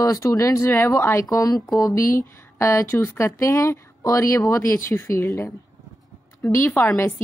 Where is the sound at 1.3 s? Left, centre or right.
Left.